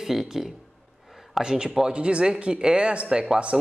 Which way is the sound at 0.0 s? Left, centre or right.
Centre.